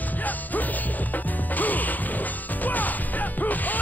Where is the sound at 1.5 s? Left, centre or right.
Left.